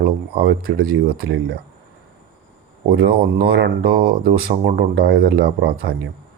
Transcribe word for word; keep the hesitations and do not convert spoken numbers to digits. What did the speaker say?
ആ വ്യക്തിയുടെ ജീവിതത്തിലില്ല. ഒരു ഒന്നോ രണ്ടോ ദിവസം കൊണ്ടുണ്ടായതല്ല പ്രാധാന്യം.